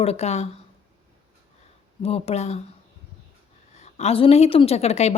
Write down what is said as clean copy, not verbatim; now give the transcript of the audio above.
दोडका, भोपळा. अजूनही तुमच्याकडे काही.